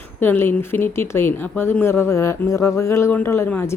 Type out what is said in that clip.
ഇതാണല്ലോ infinity train. അപ്പോൾ അത് മിററുകൾ കൊണ്ടുള്ളൊരു മാജിക്.